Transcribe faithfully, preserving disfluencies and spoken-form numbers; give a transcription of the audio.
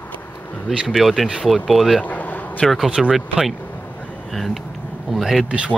Uh, these can be identified by their terracotta red paint, and on the head this one.